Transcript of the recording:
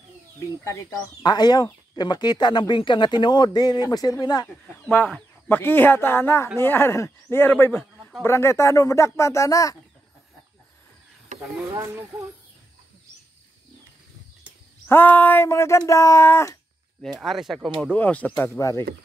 Bingka dito. Ah, ayaw. Kay makita ng bingka nga tinuod, di magsilbi na. Makiha ta ana niya bay barangay Tano madakpan ta na. Tanguran mo po. Hi mga ganda. Ni aris ako mo duaw sa tasbari.